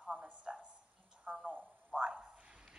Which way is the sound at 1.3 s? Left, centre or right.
Right.